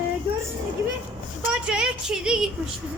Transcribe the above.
Gördüğünüz gibi bacaya kedi gitmiş bizim.